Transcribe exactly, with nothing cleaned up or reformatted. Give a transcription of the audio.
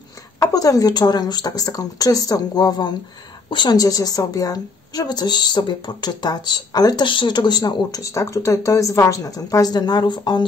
A potem wieczorem już tak, z taką czystą głową usiądziecie sobie, żeby coś sobie poczytać, ale też się czegoś nauczyć, tak? Tutaj to jest ważne, ten paź denarów, on